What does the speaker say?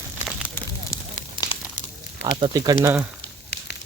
आता तिकडनं.